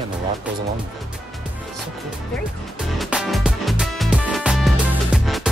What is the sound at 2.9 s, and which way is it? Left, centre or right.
Music, centre.